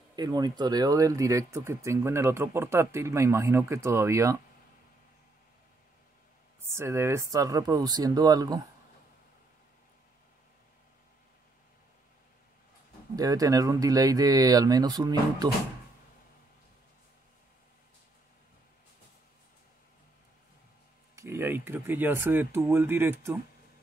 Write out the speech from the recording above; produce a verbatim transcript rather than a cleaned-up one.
El monitoreo del directo que tengo en el otro portátil. Me imagino que todavía se debe estar reproduciendo algo. Debe tener un delay de al menos un minuto. Y ahí creo que ya se detuvo el directo.